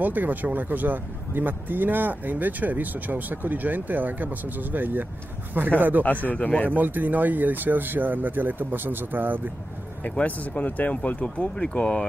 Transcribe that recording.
Volte che facevo una cosa di mattina e invece, hai visto, c'era un sacco di gente, era anche abbastanza sveglia, malgrado Assolutamente. Molti di noi ieri sera si siano andati a letto abbastanza tardi. E questo secondo te è un po' il tuo pubblico?